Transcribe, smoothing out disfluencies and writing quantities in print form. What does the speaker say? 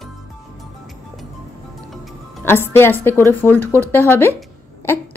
আস্তে আস্তে করে ফোল্ড করতে হবে। একদম।